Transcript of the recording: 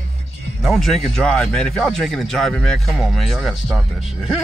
Don't drink and drive, man. If y'all drinking and driving, man, come on, man. Y'all gotta stop that shit.